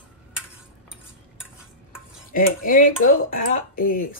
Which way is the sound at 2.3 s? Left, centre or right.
Left.